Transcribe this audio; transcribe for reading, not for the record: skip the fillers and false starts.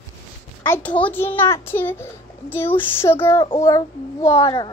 I told you not to do sugar or water.